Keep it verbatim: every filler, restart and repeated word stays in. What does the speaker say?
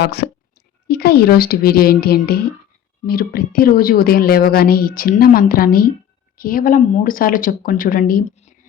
ఇక ఈరోజు వీడియో ఏంటి అంటే, మీరు ప్రతిరోజు ఉదయం లేవగానే ఈ చిన్న మంత్రాన్ని కేవలం మూడు సార్లు చెప్పుకొని చూడండి.